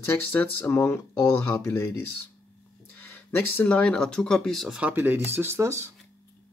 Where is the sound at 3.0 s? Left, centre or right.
Left; by 4.7 s centre.